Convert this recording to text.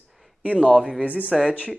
E 9 vezes 7